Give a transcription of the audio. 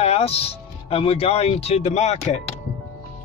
House and we're going to the market.